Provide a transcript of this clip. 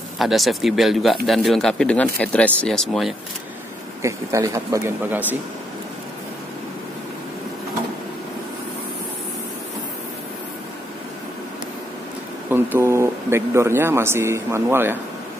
Ada safety belt juga dan dilengkapi dengan headrest ya semuanya. Oke, kita lihat bagian bagasi. Untuk backdoornya masih manual ya.